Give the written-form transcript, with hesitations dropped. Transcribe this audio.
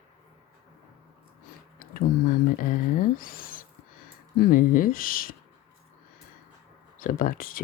Tu mamy S, mysz. Zobaczcie.